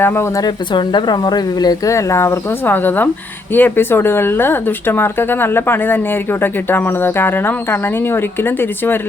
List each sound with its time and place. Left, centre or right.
0.0 s speech: left
0.7 s speech: left
1.9 s speech: left
2.6 s speech: left